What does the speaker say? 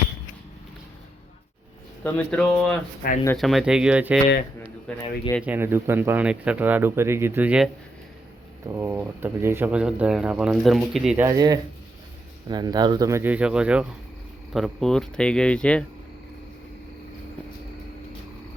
તો મિત્રો, સાંજનો સમય થઈ ગયો છે અને દુકાન આવી ગયા છે અને દુકાન પણ એક શટર આડું કરી દીધું છે. તો તમે જોઈ શકો છો, દરણા પણ અંદર મૂકી દીધા છે અને અંધારું તમે જોઈ શકો છો ભરપૂર થઈ ગયું છે.